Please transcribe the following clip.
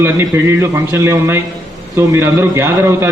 అన్ని పెళ్లిళ్ళు ఫంక్షన్లే ఉన్నాయి. సో మీరందరూ గ్యాదర్ అవుతారు.